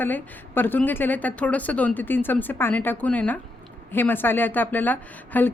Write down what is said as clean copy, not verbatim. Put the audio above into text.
परतून घेतलेले, त्यात थोडंसं 2 ते 3 चमचे पाणी टाकून आहे ना, हे मसाले आता आपल्याला हलके.